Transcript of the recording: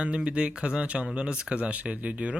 Bir de kazanç anlamında nasıl kazanç elde ediyorum.